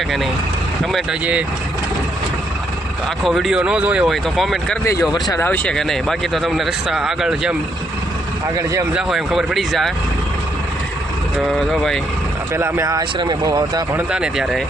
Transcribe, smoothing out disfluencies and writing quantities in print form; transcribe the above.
કે નહીં? કમેન્ટ હજી આખો વિડીયો ન જોયો હોય તો કોમેન્ટ કરી દેજો, વરસાદ આવશે કે નહીં. બાકી તો તમને રસ્તા આગળ જેમ આગળ જેમ જાઓ એમ ખબર પડી જાય. તો જો ભાઈ, આ પહેલાં અમે આ આશ્રમે બહુ આવતા ભણતા ને ત્યારે.